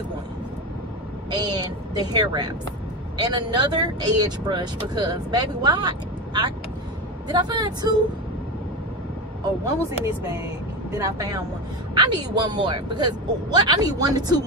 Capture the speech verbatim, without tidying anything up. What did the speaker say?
One. And the hair wraps. And another edge brush, because baby, why I did I find two? Oh, one was in this bag. Then I found one. I need one more because what I need one to two.